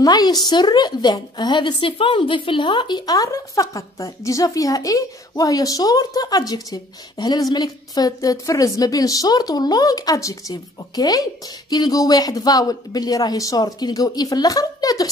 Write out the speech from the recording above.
Nicer than، هذه الصفة نضيف لها er فقط، déjà فيها e وهي short adjective. هنا لازم عليك تفرز ما بين ال short وال long adjective، okay؟ كي نلقوا واحد vowel باللي راهي شورت، كي نلقوا e في الآخر لا.